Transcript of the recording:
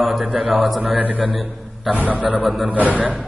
होते त्या गावाचं नाव या ठिकाणी टाकणं आपल्याला बंधनकारक आहे.